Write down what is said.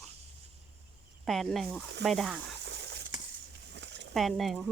81ใบด่าง 81